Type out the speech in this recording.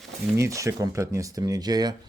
I nic się kompletnie z tym nie dzieje.